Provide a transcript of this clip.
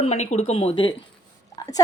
பண்ணி கொடுக்கும்போது.